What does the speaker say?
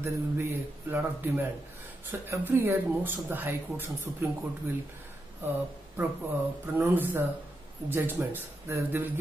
There will be a lot of demand. So every year most of the high courts and Supreme Court will pronounce the judgments. They will give.